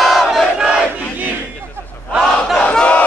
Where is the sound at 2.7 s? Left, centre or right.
Centre.